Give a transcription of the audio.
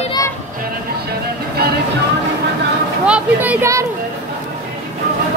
वो अभी तो इधर।